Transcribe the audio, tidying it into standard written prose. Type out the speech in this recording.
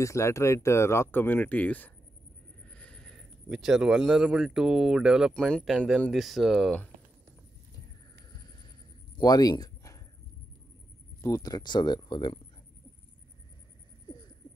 These laterite rock communities which are vulnerable to development and then this quarrying. Two threats are there for them.